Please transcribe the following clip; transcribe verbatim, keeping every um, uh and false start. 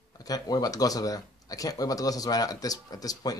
I can't worry about the ghost house right now. I can't worry about the ghost house right now at this at this point.